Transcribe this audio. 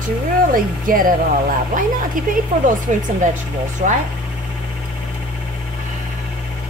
To really get it all out. Why not? He paid for those fruits and vegetables, right?